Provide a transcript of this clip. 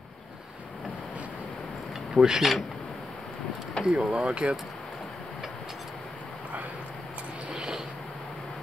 Push in, you lock it.